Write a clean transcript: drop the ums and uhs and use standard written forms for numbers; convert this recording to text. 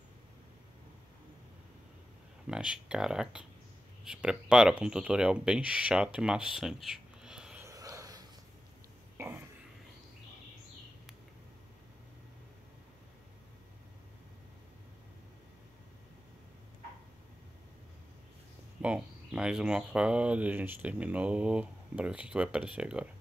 Mas caraca, se prepara para um tutorial bem chato e maçante. Bom, mais uma fase, a gente terminou. Bora ver o que que vai aparecer agora.